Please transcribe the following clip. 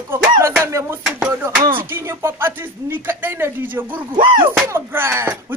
Na zame musu dodo cikin hip hop artist, ni kaɗai na DJ Gurgu. You see my grind.